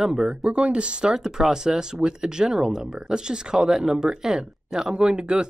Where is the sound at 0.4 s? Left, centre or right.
Right.